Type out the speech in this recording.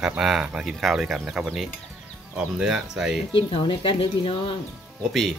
ครับมากินข้าวด้วยกันนะครับ วันนี้ อ่อมเนื้อใส่ กินเขาในกันเด้อพี่น้อง หัวปี